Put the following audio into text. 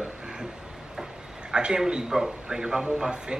I can't really, bro. Like if I move my finger.